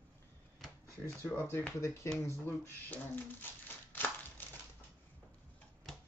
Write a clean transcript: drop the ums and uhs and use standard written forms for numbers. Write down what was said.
Series 2 update for the Kings, Luke Schenn.